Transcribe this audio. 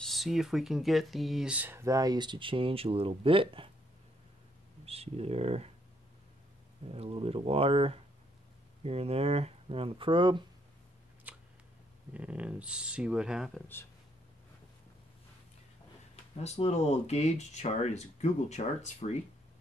See if we can get these values to change a little bit. See there, add a little bit of water here and there around the probe and see what happens. This little gauge chart is Google Charts, free.